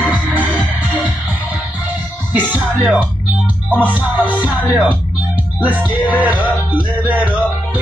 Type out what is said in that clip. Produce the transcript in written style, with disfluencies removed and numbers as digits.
이 살려, 어머 사람 살려. Let's give it up, live it up.